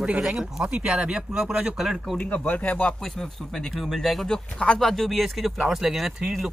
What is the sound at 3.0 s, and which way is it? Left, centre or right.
Speech, centre.